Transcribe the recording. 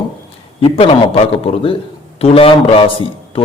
இப்போ நம்ம பார்க்க போகிறது துலாம் ராசி.